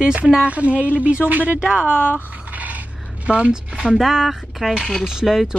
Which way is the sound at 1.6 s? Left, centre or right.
Right.